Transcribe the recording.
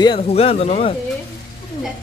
Jugando nomás. Sí.